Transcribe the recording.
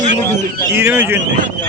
20 günlük. 20 günlük.